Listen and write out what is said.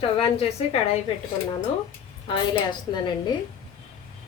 Stove on చేసి కడాయి పెట్టుకున్నాను. Oil వేస్తున్నానండి.